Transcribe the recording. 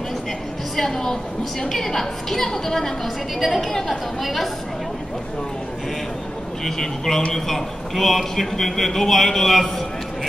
まして、そしてもしよければ好きな言葉なんか教えていただければと思います。九州小倉の皆さん、今日は来てくれてどうもありがとうございます。